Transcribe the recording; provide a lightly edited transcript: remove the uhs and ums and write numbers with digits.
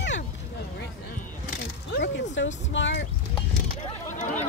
Brooke is so smart.